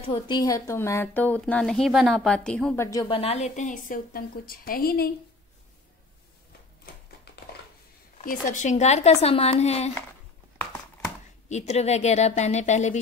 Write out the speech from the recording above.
होती है तो मैं तो उतना नहीं बना पाती हूँ, बट जो बना लेते हैं इससे उत्तम कुछ है ही नहीं। ये सब श्रृंगार का सामान है, इत्र वगैरह मैंने पहले भी।